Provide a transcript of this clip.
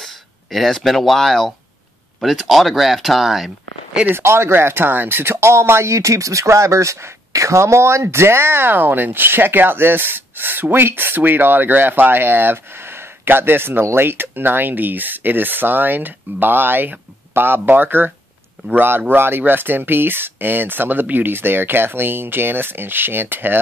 It has been a while, but it's autograph time. It is autograph time. So to all my YouTube subscribers, come on down and check out this sweet, sweet autograph I have. Got this in the late 90s. It is signed by Bob Barker, Rod Roddy, rest in peace, and some of the beauties there, Kathleen, Janice, and Chantel.